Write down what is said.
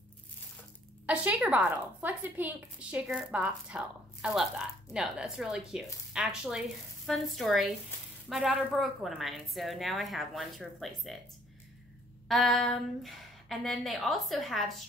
A shaker bottle, Flexipink shaker bottle. I love that. No, that's really cute. Actually, fun story. My daughter broke one of mine, so now I have one to replace it. And then they also have